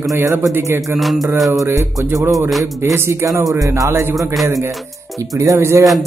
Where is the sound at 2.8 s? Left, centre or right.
Right.